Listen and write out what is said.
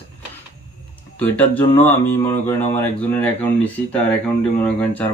তো এটার জন্য আমি মনে করেন আমার একজনের অ্যাকাউন্ট নিছি, তার অ্যাকাউন্টে মনে করেন 4